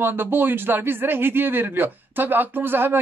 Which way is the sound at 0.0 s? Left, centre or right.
Right.